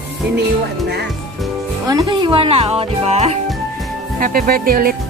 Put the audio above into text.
Hiniwa na. Oh, nakahiwa na, oh, di ba? Happy birthday ulit.